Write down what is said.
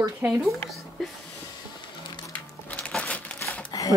More candles.